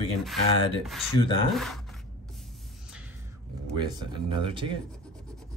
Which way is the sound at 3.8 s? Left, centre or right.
Centre.